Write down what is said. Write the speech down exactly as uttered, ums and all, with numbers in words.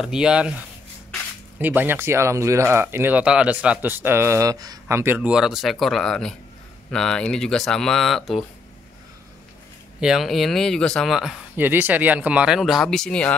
Ardian. Ini banyak sih alhamdulillah. Ini total ada seratus, eh, hampir dua ratus ekor lah nih. Nah, ini juga sama tuh. Yang ini juga sama. Jadi serian kemarin udah habis ini.